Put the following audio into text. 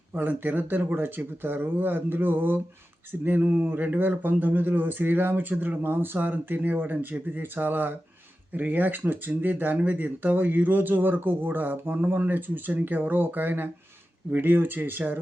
వాళ్ళని తినొద్దని కూడా చెబుతారు. అందులో నేను 2019లో శ్రీరామచంద్రుడు మాంసాహారం తినేవాడని చెప్పి చాలా రియాక్షన్ వచ్చింది. దాని మీద ఈ రోజు వరకు కూడా మొన్న మొన్నే చూసాను, ఎవరో ఒక ఆయన వీడియో చేశారు.